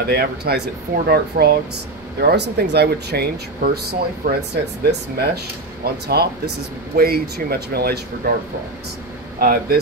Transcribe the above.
They advertise it for dart frogs. There are some things I would change personally. For instance, this mesh on top, this is way too much ventilation for dart frogs.